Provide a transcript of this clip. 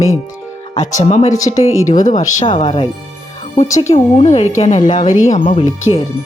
അച്ഛമ്മ മരിച്ചിട്ട് 20 വർഷമാവാറായി. ഉച്ചയ്ക്ക് ഊണ് കഴിക്കാൻ എല്ലാവരെയും അമ്മ വിളിക്കുകയായിരുന്നു.